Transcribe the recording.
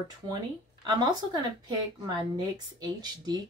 420. I'm also going to pick my NYX HD.